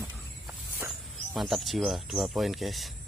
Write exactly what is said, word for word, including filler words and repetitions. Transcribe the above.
Mantap jiwa, dua poin guys.